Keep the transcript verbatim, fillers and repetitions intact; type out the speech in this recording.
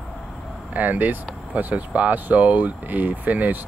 And this process bar shows it finished.